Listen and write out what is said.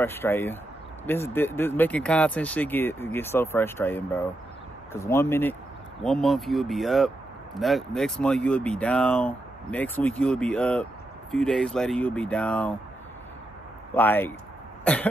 Frustrating. This making content shit get so frustrating, bro. Cause 1 minute, 1 month you will be up, next month you will be down, next week you will be up, a few days later you will be down. Like,